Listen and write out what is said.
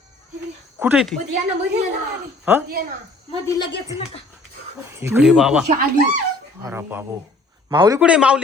कुठे आहे ती? मध्ये या ना, मध्ये या ना. हा? मध्ये या ना. मध्ये लगेच नका. इकडे बाबा. कशी आली. अरे बाबो, माऊली कुठे आहे, माऊली?